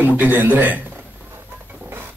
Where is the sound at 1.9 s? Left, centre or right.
Right.